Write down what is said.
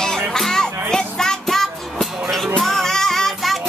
Since I got you before I.